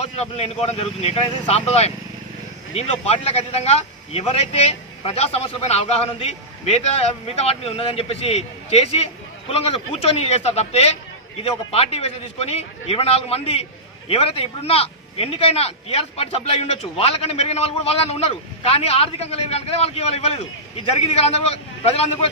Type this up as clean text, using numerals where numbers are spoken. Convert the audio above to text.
సభ్యులను ఎన్నుకోవడం జరుగుతుంది. ఎక్కడైతే సాంప్రదాయం. దీనిలో పార్టీలకు అతీతంగా ఎవరైతే ప్రజా సమస్యలపైన అవగాహన ఉంది, మిగతా వాటి మీద ఉన్నదని చెప్పేసి చేసి కులం కోసం కూర్చొని చేస్తారు తప్పితే ఇది ఒక పార్టీ వేసి తీసుకొని 24 మంది ఎవరైతే ఇప్పుడున్న ఎన్నికైనా టీఆర్ఎస్ పార్టీ సభ్యులు అయి ఉండొచ్చు, వాళ్ళకంటే మెరుగైన వాళ్ళు కూడా వాళ్ళ ఉన్నారు, కానీ ఆర్థికంగా లేరు కనుకనే వాళ్ళకి ఇవ్వలేదు. ఇది జరిగింది కదా, అందరూ ప్రజలందరూ కూడా.